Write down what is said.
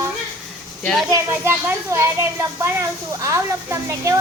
ત્યારે બધે મજા કરશું, એને વ્લોગ બનાવશું. આ વ્લોગ તમને કેવો